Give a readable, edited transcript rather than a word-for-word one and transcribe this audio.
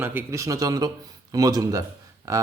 নাকি কৃষ্ণচন্দ্র মজুমদার?